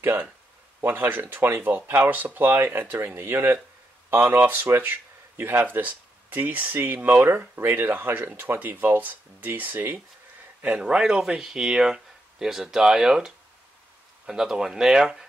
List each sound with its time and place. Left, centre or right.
0.0 s speech: right
10.6 s speech: centre